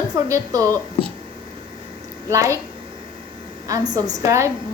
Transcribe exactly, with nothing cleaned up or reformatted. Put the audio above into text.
Don't forget to like and subscribe.